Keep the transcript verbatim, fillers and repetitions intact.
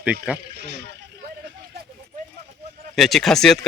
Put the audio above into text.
पीक का? याची खासियत?